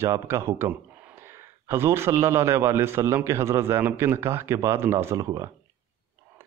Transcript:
हिजाब का हुक्म हज़ूर सल्लल्लाहु अलैहि वसल्लम के हज़रत ज़ैनब के निकाह के बाद नाज़िल हुआ।